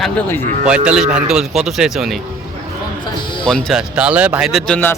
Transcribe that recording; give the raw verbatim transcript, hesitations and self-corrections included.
পঁয়তাল্লিশ ভাঙতে বলছেন, কত চেয়েছে উনি? পঞ্চাশ। তাহলে ভাইদের জন্য।